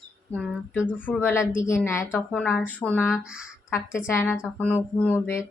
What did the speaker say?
একটু দুপুরবেলার দিকে নেয়, তখন আর সোনা থাকতে চায় না, তখন ও ঘুমোবে।